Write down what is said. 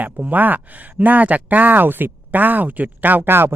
ผมว่าน่าจะ 99.99%